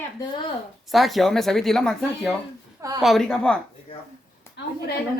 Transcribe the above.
บเด้อ ซาเขียวแม่สาวิตรีแล้วมักซาเขียว พ่อสวัสดีครับพ่อ เอาผู้ใด